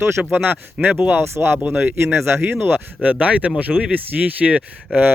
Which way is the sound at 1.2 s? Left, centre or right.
Right.